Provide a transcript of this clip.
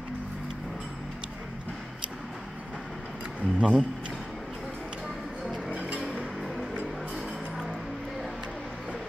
Ừ, ngon lắm.